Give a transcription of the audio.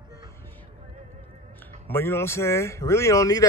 But you know what I'm saying? Really don't need that.